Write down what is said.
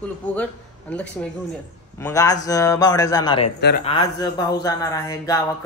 कुलूप उघड आणि लक्ष्मी घेऊन ये. मग आज बावड्या जाणार आहे, तर आज भाऊ जाणार आहे गावाकडे.